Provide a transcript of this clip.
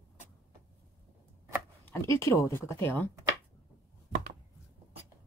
한 1kg 될 것 같아요.